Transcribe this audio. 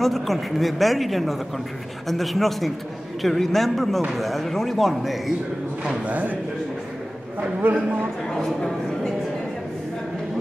Other countries, they're buried in other countries, and there's nothing to remember them over there. There's only one name on there. That was William Martin.